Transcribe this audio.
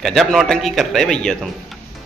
गजब नौटंकी कर रहे भैया तुम।